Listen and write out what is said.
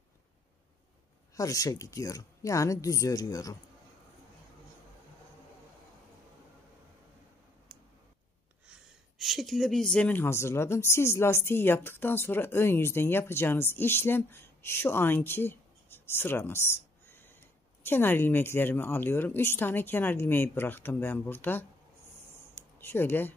Haroşa gidiyorum. Yani düz örüyorum. Şu şekilde bir zemin hazırladım. Siz lastiği yaptıktan sonra ön yüzden yapacağınız işlem şu anki sıramız. Kenar ilmeklerimi alıyorum. 3 tane kenar ilmeği bıraktım ben burada. Şöyle.